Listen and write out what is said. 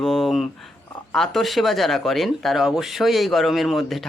এবং আতর সেবা যারা করেন তারা অবশ্যই এই গরমের মধ্যে।